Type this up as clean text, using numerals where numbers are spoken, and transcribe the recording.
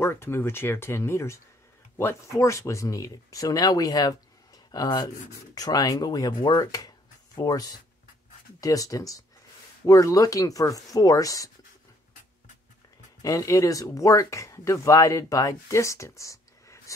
Work to move a chair 10 meters. What force was needed? So now we have triangle. We have work, force, distance. We're looking for force, and it is work divided by distance.